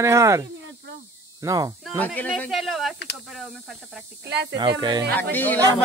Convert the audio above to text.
Manejar? No. No, me sé lo básico, pero me falta práctica. Clase de manejo.